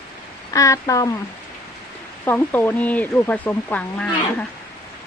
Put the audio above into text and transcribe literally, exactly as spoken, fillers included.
อาตอม สองตัวนี้ลูกผสมกวางมานะคะ